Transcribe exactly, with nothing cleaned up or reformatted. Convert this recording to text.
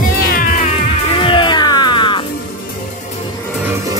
Yeah!